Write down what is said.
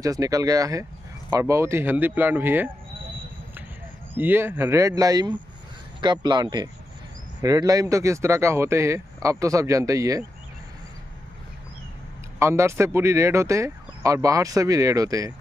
निकल गया है और बहुत ही हेल्दी प्लांट भी है। ये रेड लाइम का प्लांट है। रेड लाइम तो किस तरह का होते हैं आप तो सब जानते ही है। अंदर से पूरी रेड होते हैं और बाहर से भी रेड होते हैं।